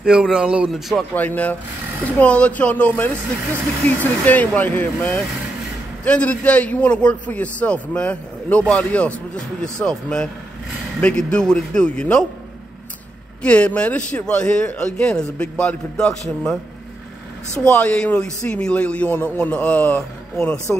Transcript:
They over there unloading the truck right now. Just want to let y'all know, man, this is the key to the game right here, man. At the end of the day, you want to work for yourself, man. Nobody else, but just for yourself, man. Make it do what it do, you know? Yeah, man, this shit right here, again, is a big body production, man. That's why you ain't really see me lately on the social.